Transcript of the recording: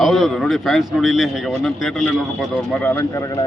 ಹೌದೌದು, ನೋಡಿ ಫ್ಯಾನ್ಸ್ ನೋಡಿ ಇಲ್ಲಿ ಈಗ ಒಂದೊಂದು ಥಿಯೇಟ್ರಲ್ಲೇ ನೋಡ್ಬೋದು ಅವ್ರು ಮಾಡೋ ಅಲಂಕಾರಗಳ.